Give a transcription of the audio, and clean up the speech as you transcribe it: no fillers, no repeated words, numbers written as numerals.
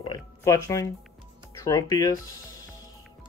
Fletchling, Tropius.